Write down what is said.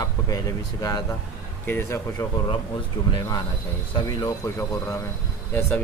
आपको पहले भी सिखाया था कि जैसे खुश खुर्रम उस जुमले में आना चाहिए, सभी लोग खुश खुर्रम हैं या सभी।